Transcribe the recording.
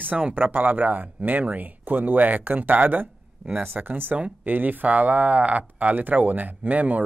Para a palavra memory, quando é cantada nessa canção, ele fala a letra O, né? Memory.